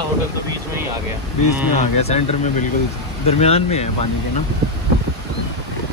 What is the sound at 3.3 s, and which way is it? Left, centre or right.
Speech, centre.